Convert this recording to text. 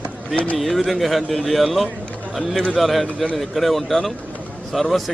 దీన్ని ఏ విధంగా హ్యాండిల్ చేయాలో అన్ని విధాలు హ్యాండిల్ చేయాలి. నేను ఇక్కడే ఉంటాను. సర్వశక్తి.